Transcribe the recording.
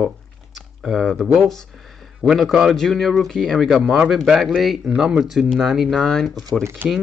The Wolves. Wendell Carter Jr. rookie, and we got Marvin Bagley, number 299 for the Kings.